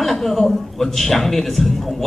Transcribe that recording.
Là cơ hội. 我强烈的成功。我。